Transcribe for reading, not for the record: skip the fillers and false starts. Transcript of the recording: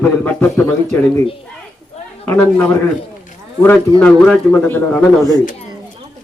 மற்றற்ற மகிழ்ச்சி அடைந்து அண்ணன் அவர்கள் முன்னாள் ஊராட்சி மன்ற தலைவர் அண்ணன் அவர்கள்.